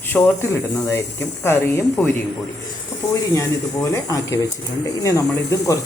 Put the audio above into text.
ഷോർട്ടിലിടുന്നതായിരിക്കും, കറിയും പൂരിയും കൂടി. അപ്പോൾ പൂരി ഞാനിതുപോലെ ആക്കി വെച്ചിട്ടുണ്ട്. ഇനി നമ്മളിതും കുറച്ച്